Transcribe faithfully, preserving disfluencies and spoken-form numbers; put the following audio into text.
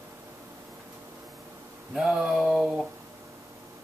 No.